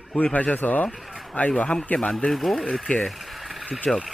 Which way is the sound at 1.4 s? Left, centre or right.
Left.